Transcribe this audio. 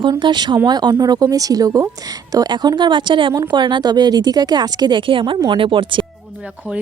এখনকার সময় অন্যরকমই ছিল গো। তো এখনকার বাচ্চারা এমন করে না, তবে ঋতিকাকে আজকে দেখে আমার মনে পড়ছে। বন্ধুরা, খড়ি।